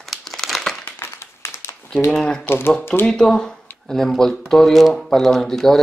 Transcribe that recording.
Que vienen estos dos tubitos, el envoltorio para los indicadores.